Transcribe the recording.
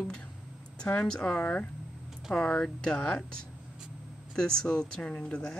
Times r, r dot, this will turn into that.